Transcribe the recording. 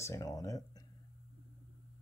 On it.